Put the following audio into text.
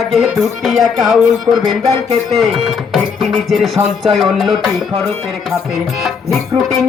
আগে দুটি অ্যাকাউন্ট করবেন ব্যাংকেতে, একটি নিজের সঞ্চয়, অন্যটি খরচের খাতে। রিক্রুটিং।